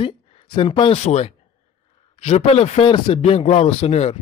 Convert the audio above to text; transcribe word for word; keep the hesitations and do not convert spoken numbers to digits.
Ce n'est pas un souhait. Je peux le faire, c'est bien, gloire au Seigneur.